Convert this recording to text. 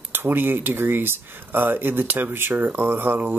28 degrees in the temperature on Honolulu.